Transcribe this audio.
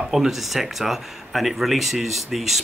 On the detector, and it releases the